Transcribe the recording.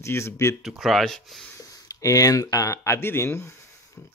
this bit to crash, and I didn't.